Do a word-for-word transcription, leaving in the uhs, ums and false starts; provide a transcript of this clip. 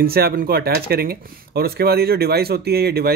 इनसे आप इनको अटैच करेंगे और उसके बाद ये जो डिवाइस होती है, ये डिवाइस।